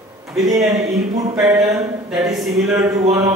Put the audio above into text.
Within an input pattern that is similar to one of